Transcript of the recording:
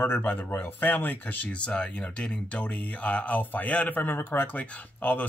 Murdered by the royal family because she's, you know, dating Dodi Al-Fayed, if I remember correctly. All those.